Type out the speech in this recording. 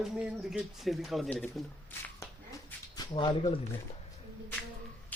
ചെയ്ത് കളഞ്ഞില്ലേ? പിന്നെ വാല് കളഞ്ഞില്ലേ?